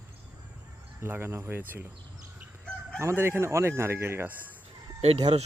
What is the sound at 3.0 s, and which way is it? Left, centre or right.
Fowl, right.